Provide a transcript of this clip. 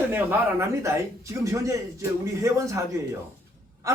내가 말 안 합니다. 지금 현재 우리 회원 사주예요.